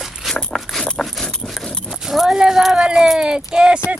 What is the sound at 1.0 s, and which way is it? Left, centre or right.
Dog, centre.